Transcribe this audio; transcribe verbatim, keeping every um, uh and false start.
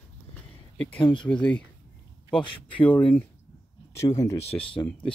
It comes with the Bosch Purin two hundred system. This